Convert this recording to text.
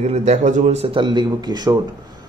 গেলে দেখাও যে বলছে, তাহলে লিখবো কি? শোড।